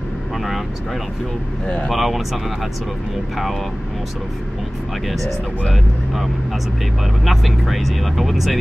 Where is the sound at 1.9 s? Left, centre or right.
Centre.